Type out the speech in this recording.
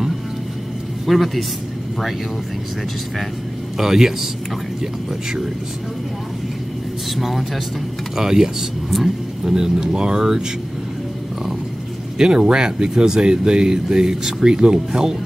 What about these bright yellow things? Is that just fat? Yes. Okay. Yeah, that sure is. Small intestine? Yes. Mm-hmm. And then the large. In a rat, because they excrete little